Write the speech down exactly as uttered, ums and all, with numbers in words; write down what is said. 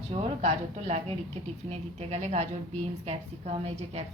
গাজর, গাজর তো লাগে রিককে টিফিনে দিতে গেলে, গাজর, বিনস, ক্যাপসিকাম, এই যে।